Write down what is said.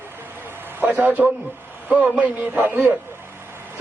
ประชาชนก็ไม่มีทางเลือก